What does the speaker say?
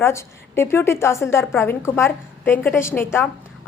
Deputy tahsildar Praveen Kumar, Venkatesh Netha.